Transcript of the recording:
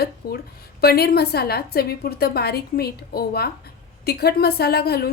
पूड, पनीर मसाला, चवीपुरतं बारीक मीठ, ओवा, तिखट मसाला घालून.